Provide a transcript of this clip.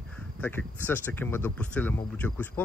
Так як все ж таки ми допустили, мабуть, якусь помилку.